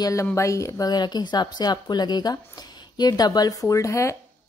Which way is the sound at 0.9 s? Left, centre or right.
Left.